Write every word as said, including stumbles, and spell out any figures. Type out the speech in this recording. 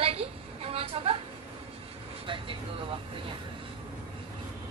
Lagi yang mau coba? Coba cek dulu waktunya.